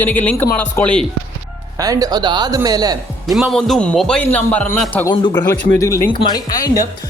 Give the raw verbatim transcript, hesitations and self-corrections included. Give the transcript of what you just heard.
ಯೋಜನೆಗೆ ಲಿಂಕ್ ಮಾಡಿಸ್ಕೊಳ್ಳಿ. ಆ್ಯಂಡ್ ಅದಾದ ಮೇಲೆ ನಿಮ್ಮ ಒಂದು ಮೊಬೈಲ್ ನಂಬರನ್ನು ತಗೊಂಡು ಗೃಹಲಕ್ಷ್ಮಿ ಯೋಜನೆಗೆ ಲಿಂಕ್ ಮಾಡಿ. ಆ್ಯಂಡ್.